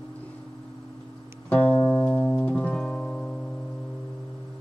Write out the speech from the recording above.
(no speech)